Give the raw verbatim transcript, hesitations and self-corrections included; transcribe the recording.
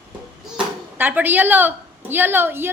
তারপর yellow, yellow, yellow.